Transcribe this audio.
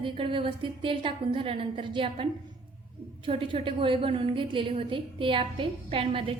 सगळीकडे व्यवस्थित तेल टाकून झाल्यानंतर जे आपण छोटे छोटे गोळे बनवून घेतलेले होते ते आप्पे पॅनमध्ये.